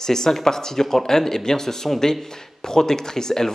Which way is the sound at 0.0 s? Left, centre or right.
Centre.